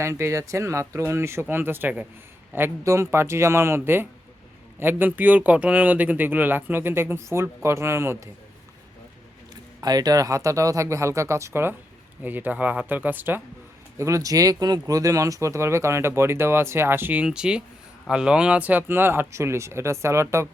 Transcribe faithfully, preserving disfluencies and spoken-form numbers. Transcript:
পেয়ে যাচ্ছেন মাত্র উনিশশো পঞ্চাশ টাকায়, একদম পার্টি জামার মধ্যে, একদম পিওর কটনের মধ্যে কিন্তু এগুলো। লাখনৌ কিন্তু একদম ফুল কটনের মধ্যে। আর এটার হাতাটাও থাকবে হালকা কাজ করা, এই যেটা হাতার কাজটা। এগুলো যে কোনো গ্রোদের মানুষ পরতে পারবে, কারণ এটা বডি দেওয়া আছে আশি ইঞ্চি আর লং আছে আপনার আটচল্লিশ। এটা সালোয়ারটা।